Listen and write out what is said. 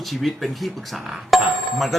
ชีวิตเป็นที่ปรึกษา มันก็